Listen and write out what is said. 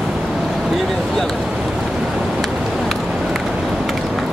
လေးပြန်ကြည့်ရမယ်။